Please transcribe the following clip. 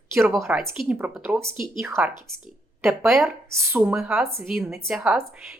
Кіровоградський, Дніпропетровський і Харківський. Тепер Сумигаз, Вінницягаз.